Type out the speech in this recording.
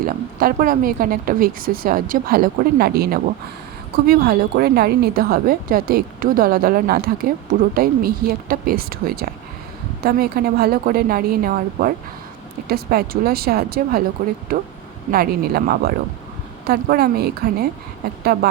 দিলাম। তারপর আমি এখানে একটা ভিক্সের সাহায্যে ভালো করে নাড়িয়ে নেব। খুবই ভালো করে নাড়িয়ে নিতে হবে যাতে একটু দলা দলা না থাকে, পুরোটাই মিহি একটা পেস্ট হয়ে যায়। তো আমি এখানে ভালো করে নাড়িয়ে নেওয়ার পর একটা স্প্যাচুলার সাহায্যে ভালো করে একটু নাড়িয়ে নিলাম আবারও। তারপর আমি এখানে একটা।